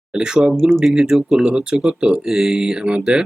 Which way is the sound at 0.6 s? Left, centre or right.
Centre.